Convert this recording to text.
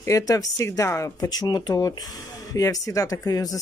Это всегда, почему-то вот, я всегда так ее.